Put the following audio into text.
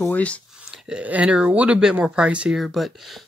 Toys, and they're a little bit more pricier, but